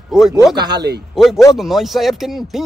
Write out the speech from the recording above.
Oi, gordo? Nunca ralei. Oi, gordo não, isso aí é porque não tem.